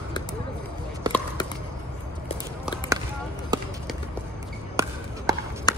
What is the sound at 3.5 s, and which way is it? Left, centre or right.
Run, centre.